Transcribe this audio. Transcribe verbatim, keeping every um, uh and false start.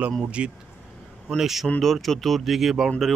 মসজিদ অনেক সুন্দর, চতুর্দিকে বাউন্ডারি।